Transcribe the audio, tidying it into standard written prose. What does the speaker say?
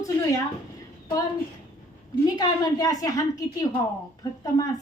उचलूया. पण मी काय म्हणते, असे हान किती हो फक्त माणसं.